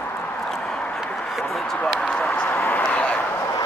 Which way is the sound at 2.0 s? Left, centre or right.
Centre.